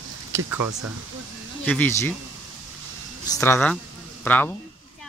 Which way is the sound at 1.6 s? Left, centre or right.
Centre.